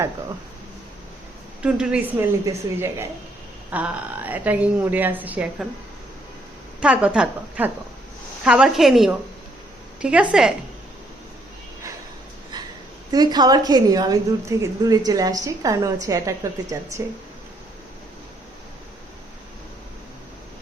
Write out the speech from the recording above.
থাকো। টুনটুনি স্মেল নিতেছে ওই জায়গায়, অ্যাটাকিং মুডে আছে সে এখন। থাকো থাকো থাকো, খাবার খেয়ে নিও, ঠিক আছে? তুমি খাবার খেয়ে নিও, আমি দূর থেকে দূরে চলে আসছি, কারণ হচ্ছে অ্যাটাক করতে চাচ্ছে।